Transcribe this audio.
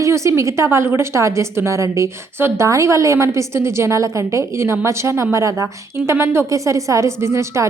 చూసి మిగతా వాళ్ళు కూడా స్టార్ట్ చేస్తున్నారండి. సో దానివల్ల ఏమనిపిస్తుంది జనాలకంటే, ఇది నమ్మచ్చా నమ్మరాదా, ఇంతమంది ఒకేసారి శారీస్ బిజినెస్ స్టార్ట్.